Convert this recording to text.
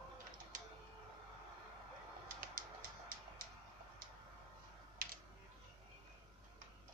(no speech)